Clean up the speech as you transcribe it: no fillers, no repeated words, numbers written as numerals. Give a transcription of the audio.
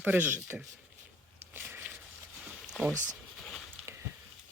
Пережити. Ось.